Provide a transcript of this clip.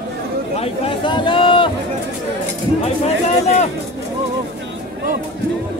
भाई फैसल, भाई फैसल।